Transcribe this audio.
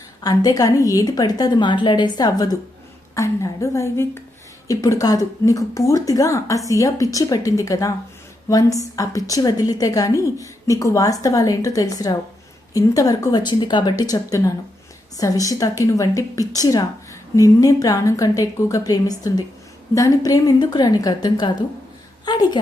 అంతేకాని ఏది పడితే అది మాట్లాడేస్తే అవ్వదు అన్నాడు వైవిక్. ఇప్పుడు కాదు, నీకు పూర్తిగా ఆ సియా పిచ్చి పట్టింది కదా. వన్స్ ఆ పిచ్చి వదిలితే గాని నీకు వాస్తవాలేంటో తెలిసిరావు. ఇంతవరకు వచ్చింది కాబట్టి చెప్తున్నాను. సవిషితకి నువ్వంటే పిచ్చిరా. నిన్నే ప్రాణం కంటే ఎక్కువగా ప్రేమిస్తుంది. దాని ప్రేమ ఎందుకురా నీకు అర్థం కాదు అడిగా.